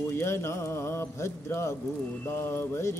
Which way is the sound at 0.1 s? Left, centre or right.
Left.